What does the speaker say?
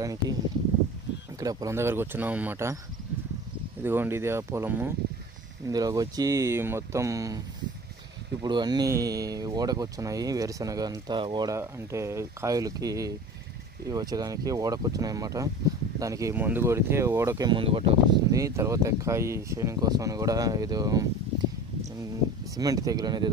దానికి ఇక్కడ పొలం దగ్గరకు వచ్చినాం అనమాట. ఇదిగోండి, ఇది ఆ పొలము. ఇందులోకి వచ్చి మొత్తం ఇప్పుడు అన్నీ ఓడకు వచ్చినాయి. వేరుశనగ అంతా ఓడ అంటే కాయలకి వచ్చేదానికి ఓడకు వచ్చినాయి అన్నమాట. దానికి మందు కొడితే ఓడకే మందు కొట్టాల్సి వస్తుంది. తర్వాత కాయ షైనింగ్ కోసం అని కూడా ఏదో సిమెంట్ తెగులు అనేది.